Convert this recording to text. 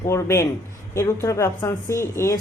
করবেন? এর উত্তর হবে অপশান সি, এ।